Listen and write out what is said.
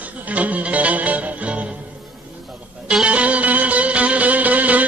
(no speech)